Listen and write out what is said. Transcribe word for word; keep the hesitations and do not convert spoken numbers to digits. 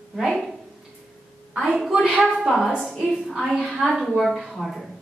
Right? I could have passed if I had worked harder.